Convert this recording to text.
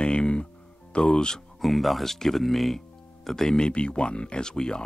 Name those whom thou hast given me, that they may be one as we are.